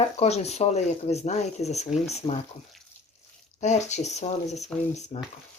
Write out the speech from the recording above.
Кожен солить, як ви знаєте, за своїм смаком. Перчі, соли за своїм смаком.